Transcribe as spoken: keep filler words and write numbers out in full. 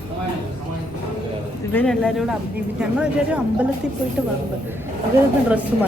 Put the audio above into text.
ഇവരെല്ലാവരും കൂടെ അം- ഞങ്ങളെല്ലാവരും അമ്പലത്തിൽ പോയിട്ട് വന്ന് ഇവരൊന്ന് ഡ്രസ്സ്.